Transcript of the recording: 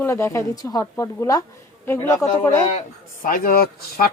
দেখাই দিচ্ছি হটপট গুলা, এগুলো কত করে? সাইজ 60।